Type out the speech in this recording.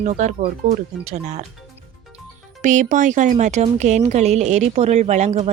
நுகர்வோர் கூறுகின்றனர். பீப்பாய்கள் மற்றும் கேன்களில் எரிபொருள் வழங்குவது.